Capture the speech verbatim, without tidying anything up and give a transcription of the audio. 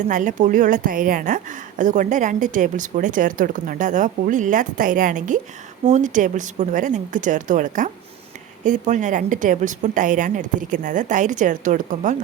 നല്ല പുളിയുള്ള തൈരാണ്, അതുകൊണ്ട് രണ്ട് ടേബിൾ സ്പൂൺ ചേർത്ത് കൊടുക്കുന്നുണ്ട്. അഥവാ പുളി ഇല്ലാത്ത തൈരാണെങ്കിൽ മൂന്ന് ടേബിൾ സ്പൂൺ വരെ നിങ്ങൾക്ക് ചേർത്ത് കൊടുക്കാം. ഇതിപ്പോൾ ഞാൻ രണ്ട് ടേബിൾ സ്പൂൺ തൈരാണ് എടുത്തിരിക്കുന്നത്. തൈര് ചേർത്ത് കൊടുക്കുമ്പോൾ